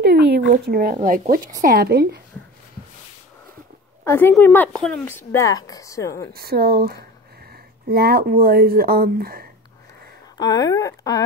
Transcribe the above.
To be looking around like, what just happened? I think we might put them back soon. So that was